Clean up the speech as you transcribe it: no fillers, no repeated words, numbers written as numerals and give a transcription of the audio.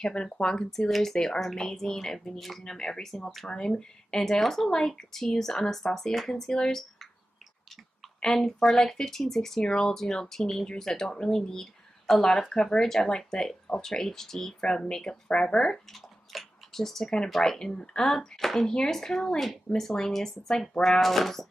Kevyn Aucoin concealers. They are amazing. I've been using them every single time. And I also like to use Anastasia concealers. And for like 15, 16-year-olds, you know, teenagers that don't really need a lot of coverage, I like the Ultra HD from Makeup Forever, just to kind of brighten up. And here's kind of like miscellaneous. It's like brows.